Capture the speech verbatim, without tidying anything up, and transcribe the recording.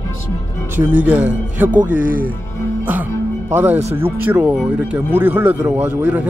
지금 이게 협곡이 바다에서 육지로 이렇게 물이 흘러 들어와가지고 이런.